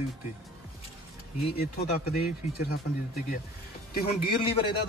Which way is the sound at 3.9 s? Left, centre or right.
Centre.